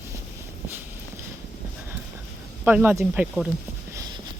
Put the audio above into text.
빨라진 발걸음.